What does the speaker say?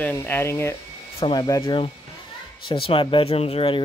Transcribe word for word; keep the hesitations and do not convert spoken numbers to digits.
And adding it for my bedroom, since my bedroom's already.